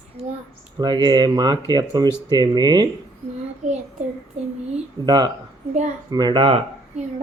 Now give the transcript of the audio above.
అలాగే మాకి యత్వమిస్తే మే. మాకి ఎత్తుతే డ. డ. మెడ.